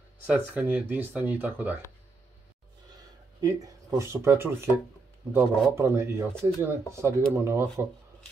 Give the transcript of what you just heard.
Seckanje, dinstanje i tako dalje. I pošto su pečurke dobro oprane i oceđene, sad idemo na ovako.